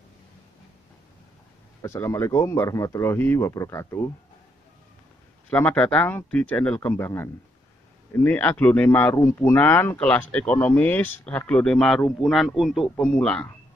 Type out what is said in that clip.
Assalamualaikum warahmatullahi wabarakatuh. Selamat datang di channel Kembangan. Ini aglonema rumpunan kelas ekonomis, aglonema rumpunan untuk pemula.